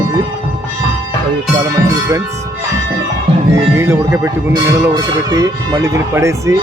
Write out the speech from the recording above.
అది చాలా మంచిది ఫ్రెండ్స్. ఇది నీళ్ళు ఉడకబెట్టుకుని నీళ్ళలో ఉడకబెట్టి మళ్ళీ దీన్ని పడేసి.